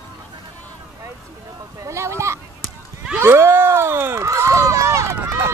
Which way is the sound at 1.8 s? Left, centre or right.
Right.